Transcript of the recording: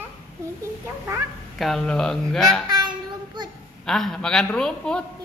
Ini coba. Kalau enggak makan rumput. Ah, makan rumput.